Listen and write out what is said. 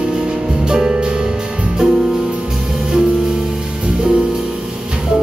(no speech)